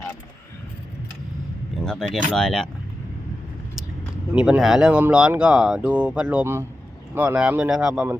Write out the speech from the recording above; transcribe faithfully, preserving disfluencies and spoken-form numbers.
เปลี่ยนเข้าไปเรียบร้อยแล้ว มีปัญหาเรื่องความร้อนก็ดูพัดลมหม้อน้ำด้วยนะครับว่ามัน